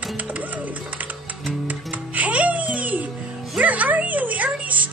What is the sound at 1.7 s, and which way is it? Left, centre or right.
Music, right.